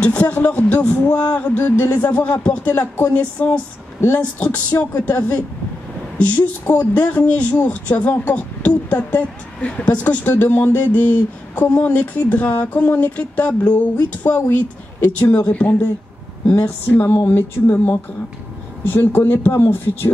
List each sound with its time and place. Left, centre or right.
0.0 s speech: left
2.7 s speech: left
17.0 s speech: left
17.3 s speech: left